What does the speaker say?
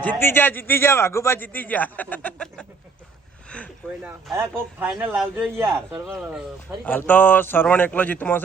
જીતી જા, જીતી જા, વાઘુબા જીતી જા. અરે કોક ફાઇનલ લાવજો યાર. હાલ તો સરવણ એકલો જીતમાં.